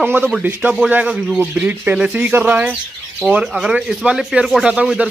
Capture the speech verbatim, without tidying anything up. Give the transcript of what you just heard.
तो वो डिस्टर्ब हो जाएगा क्योंकि वो ब्रीड पहले से ही कर रहा है। और अगर मैं इस वाले पेयर को उठाता हूँ इधर।